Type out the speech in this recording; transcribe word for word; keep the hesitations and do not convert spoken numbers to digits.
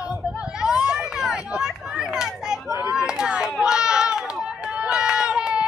Four nine, four four nine, four nine. Wow! Wow!